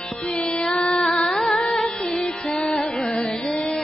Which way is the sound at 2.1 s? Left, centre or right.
Centre.